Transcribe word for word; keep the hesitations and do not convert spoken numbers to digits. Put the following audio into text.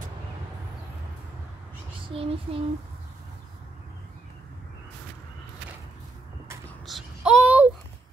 See anything? Oh!